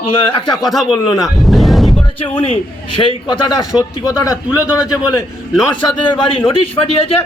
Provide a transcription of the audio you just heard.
একটা কথা বললো না। কি করেছে উনি সেই কথাটা, সত্যি কথাটা তুলে ধরেছে বলে নওশাদের বাড়ি নোটিশ পাঠিয়েছে।